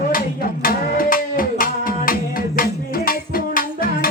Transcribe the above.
அம்மா. மானே செப்பினை பூணந்தானே.